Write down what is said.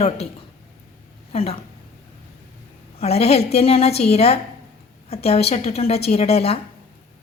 റൊട്ടി കണ്ടോ, വളരെ ഹെൽത്തി തന്നെയാണ്. ആ ചീര അത്യാവശ്യം ഇട്ടിട്ടുണ്ട്, ചീരയുടെ ഇല.